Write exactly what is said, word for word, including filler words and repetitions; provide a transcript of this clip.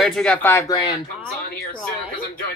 You got five grand. Comes on here soon because I'm joined.